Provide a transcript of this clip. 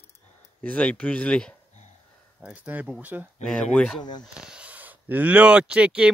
C'est ça, il est puzzlé. C'est un beau, ça. Mais oui. Là, checkez.